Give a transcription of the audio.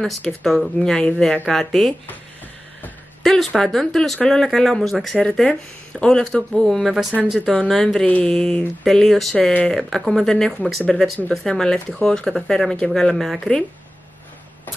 Να σκεφτώ μια ιδέα, κάτι. Τέλος πάντων, τέλος καλό, όλα καλά όμως να ξέρετε. Όλο αυτό που με βασάνιζε το Νοέμβρη τελείωσε, ακόμα δεν έχουμε ξεμπερδέψει με το θέμα, αλλά ευτυχώς καταφέραμε και βγάλαμε άκρη.